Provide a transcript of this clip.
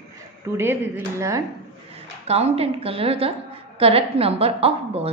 Today we will learn count and color the correct number of balls.